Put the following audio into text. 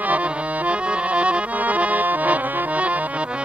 (no speech)